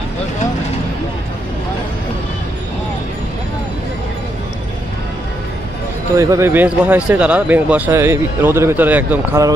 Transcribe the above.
তো এইভাবে বেঞ্চ বসাইছে তারা, বেঞ্চ বসায় রোদের ভিতরে একদম খাড়া।